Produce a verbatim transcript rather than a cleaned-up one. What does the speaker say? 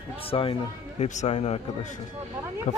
Hepsi aynı. Hepsi aynı arkadaşlar.